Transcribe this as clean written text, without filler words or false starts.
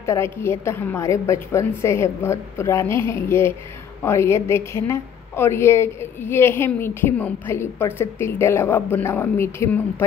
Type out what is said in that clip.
तरह की, ये तो हमारे बचपन से है, बहुत पुराने हैं ये। और ये देखें ना, और ये है मीठी मूंगफली, ऊपर से तिल डला हुआ भुना हुआ मीठी मूंगफली।